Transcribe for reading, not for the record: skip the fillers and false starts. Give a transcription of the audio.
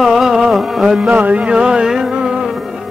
لائیاں۔